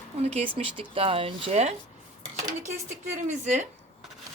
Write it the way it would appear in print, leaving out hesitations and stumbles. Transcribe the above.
Onu kesmiştik daha önce. Şimdi kestiklerimizi